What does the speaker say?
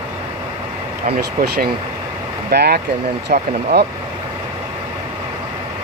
I'm just pushing back and then tucking them up.